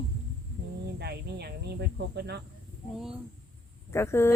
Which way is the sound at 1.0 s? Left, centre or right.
Right.